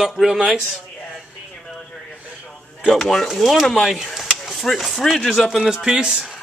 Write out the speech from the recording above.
Up real nice. Got one of my fridges up in this piece.